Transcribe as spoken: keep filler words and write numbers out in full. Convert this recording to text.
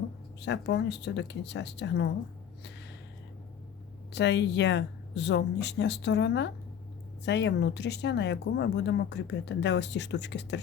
Все повністю до кінця стягнула. Це є зовнішня сторона, це є внутрішня, на яку ми будемо кріпити, де ось ці штучки.